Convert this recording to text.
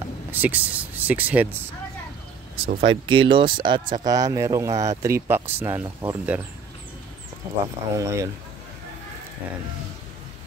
6 heads. So 5 kilos at saka merong 3 packs na ano, order. Papak ako ngayon. Ayan.